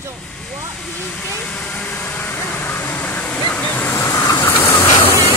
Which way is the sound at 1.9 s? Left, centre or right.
Left.